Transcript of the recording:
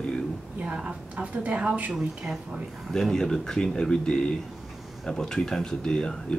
You. Yeah, after that, how should we care for it? Then you have to clean every day, about 3 times a day. If